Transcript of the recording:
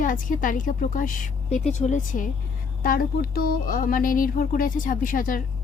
আজকে তালিকা প্রকাশ পেতে চলেছে তার উপর তো মানে নির্ভর করে আছে 26,000।